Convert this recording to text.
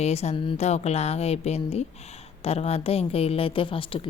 Face అంతా ఒకలాగా అయిపోయింది. తర్వాత ఇంకా ఇల్లు అయితే ఫస్ట్.